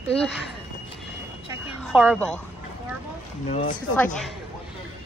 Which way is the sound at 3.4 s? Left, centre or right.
Centre.